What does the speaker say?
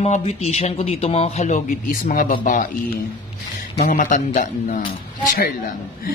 Mga beautician ko dito, mga kalugit, is mga babae. Mga matanda na. Char lang.